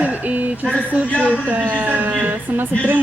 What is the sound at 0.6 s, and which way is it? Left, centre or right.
Speech, left.